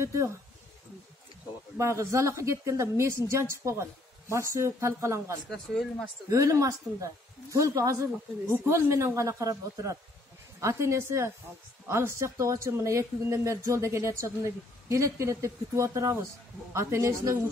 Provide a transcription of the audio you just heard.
Өтө баягы залакка кеткенде мээсин жанчып койгон, баш сөөк талкаланган. Өлүм астында. Өлүм астында. Только азыр укол менен гана карап отурат. Ата энеси алыс жакта болчу, мына 2 күндөн бери жолдо келатышат, мындай келет, келет деп күтүп отурабыз. Ата энесине.